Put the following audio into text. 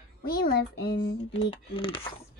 We live in big groups.